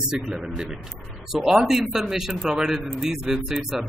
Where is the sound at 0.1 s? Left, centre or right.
Centre.